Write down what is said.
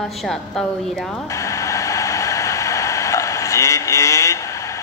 Search từ gì đó. This is.